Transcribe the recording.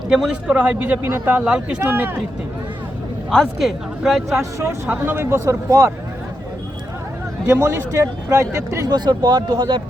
Demolish করা হয় BJP নেতা লালকৃষ্ণর নেতৃত্বে। আজকে প্রায় 497 বছর পর, ডেমোলিস্টেড প্রায় 33 বছর পর 2000।